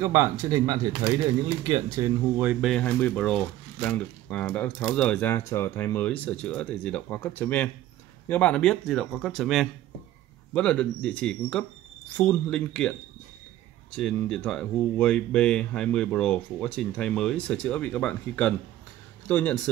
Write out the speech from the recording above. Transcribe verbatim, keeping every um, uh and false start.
Các bạn, trên hình bạn thể thấy đây là những linh kiện trên Huawei B hai mươi Pro đang được à, đã được tháo rời ra chờ thay mới sửa chữa tại di động cao cấp chấm vn. Như các bạn đã biết, di động cao cấp chấm vn vẫn là địa chỉ cung cấp full linh kiện trên điện thoại Huawei B hai mươi Pro phụ quá trình thay mới sửa chữa vì các bạn khi cần. Tôi nhận sửa.